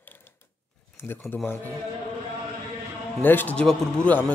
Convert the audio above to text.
ଦେଖନ୍ତୁ ମାଆଙ୍କୁ। ନେକ୍ସଟ ଯିବା ପୂର୍ବରୁ ଆମେ।